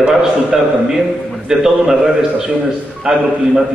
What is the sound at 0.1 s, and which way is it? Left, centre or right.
A man's voice, centre.